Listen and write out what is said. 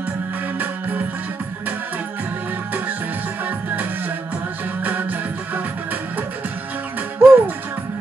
Woo!